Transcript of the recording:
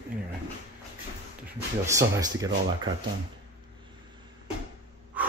Anyway, different feel. So nice to get all that crap done.